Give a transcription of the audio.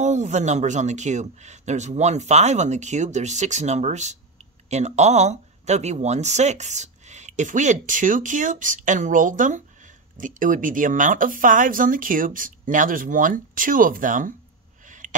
The numbers on the cube. There's 1 5 on the cube. There's 6 numbers in all. That would be 1/6. If we had 2 cubes and rolled them, it would be the amount of fives on the cubes. Now there's 1, 2 of them.